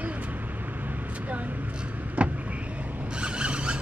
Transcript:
Done.